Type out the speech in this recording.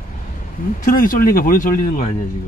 응? 트럭이 쏠리니까 본인 쏠리는 거 아니야 지금.